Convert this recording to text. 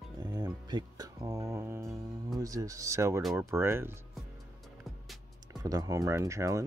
And pick on, who is this? Salvador Perez for the home run challenge.